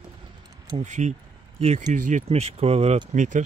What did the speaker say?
Общий 270 kvadrat metr.